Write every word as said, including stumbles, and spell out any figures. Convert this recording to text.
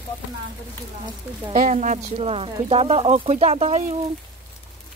Bota na árvore de lá. É, na de lá. Cuidado, ó, cuidado aí o...